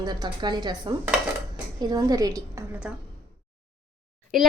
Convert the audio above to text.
இந்த தக்காளி ரசம் இது வந்து ரெடி, அவ்வளோதான். இல்லை.